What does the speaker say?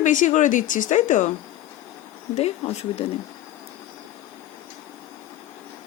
বেশি করে দিচ্ছিস, তাই তো? দে, অসুবিধা নেই।